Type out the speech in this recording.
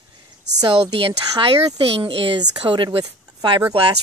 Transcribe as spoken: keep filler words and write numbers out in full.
So the entire thing is coated with fiberglass.